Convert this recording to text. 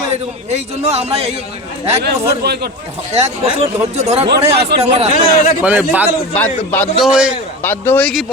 এরকম। এই জন্য আমরা এই এক বছর ধৈর্য ধরার পরে আজকে আমরা রাস্তায়। মানে বাধ্য হয়ে কি?